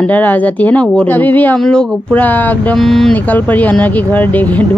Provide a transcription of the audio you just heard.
अंदर आ जाती है ना वो। अभी भी हम लोग पूरा एकदम निकल पड़ी अंदर के घर देखे।